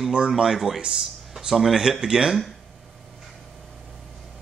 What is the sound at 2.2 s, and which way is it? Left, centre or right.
Speech, centre.